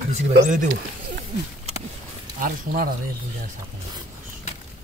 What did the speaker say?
মিশ্রি ভাই দেবো আর সোনাটা রে বুঝা সাথে।